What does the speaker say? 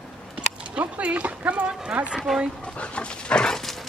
Come on, play. Come on. That's the boy.